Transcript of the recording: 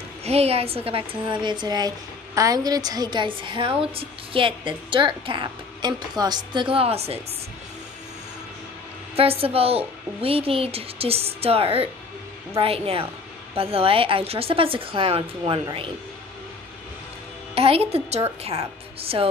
Hey guys, welcome back to another video today. I'm gonna tell you guys how to get the dirt cap and plus the glasses. First of all, we need to start right now. By the way, I dressed up as a clown if you're wondering. How to get the dirt cap. So